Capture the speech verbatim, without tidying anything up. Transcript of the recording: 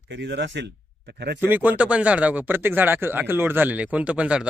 शेतकरी जर असेल तर खरंच तुम्ही कोणतं पण झाड दाखवा, प्रत्येक झाड अख्खं अख्खं लोड झालेलं आहे, कोणतं पण झाड.